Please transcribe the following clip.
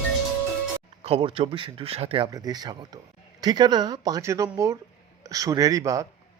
খবর 24 ইন্টুর সাথে আপনাদের স্বাগত। ঠিকানা 5 নম্বর সুনেরিবাগ।